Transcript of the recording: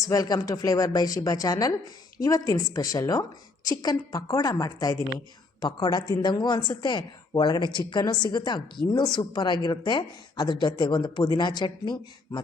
Welcome to Flavour by Shiba channel. ಇವತ್ತಿನ special chicken pakoda ಮಾಡ್ತಾಯಿದ್ದೀನಿ. ಪಕೋಡ ತಿಂದಂಗೂ ಅನಿಸುತ್ತೆ, ಒಳಗಡೆ ಚಿಕನ್ನು ಸಿಗುತ್ತೆ, ಇನ್ನೂ ಸೂಪರಾಗಿರುತ್ತೆ. ಅದ್ರ ಜೊತೆಗೊಂದು ಪುದೀನ ಚಟ್ನಿ.